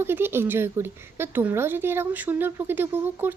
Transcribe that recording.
প্রকৃতি এনজয় করি। তো তোমরাও যদি এরকম সুন্দর প্রকৃতি উপভোগ করতে।